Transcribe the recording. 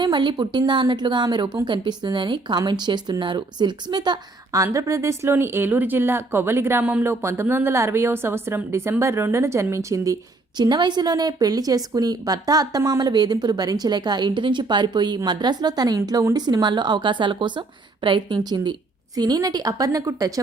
మళ్ళీ పుట్టిందా అన్నట్లుగా ఆమె రూపం కనిపిస్తుందని కామెంట్స్ చేస్తున్నారు. సిల్క్ స్మిత ఆంధ్రప్రదేశ్లోని ఏలూరు జిల్లా కొవ్వలి గ్రామంలో 1960వ సంవత్సరం డిసెంబర్ 2న జన్మించింది. చిన్న వయసులోనే పెళ్లి చేసుకుని భర్త అత్తమామల వేధింపులు భరించలేక ఇంటి నుంచి పారిపోయి మద్రాసులో తన ఇంట్లో ఉండి సినిమాల్లో అవకాశాల కోసం ప్రయత్నించింది. సినీ నటి అపర్ణకు టచ్.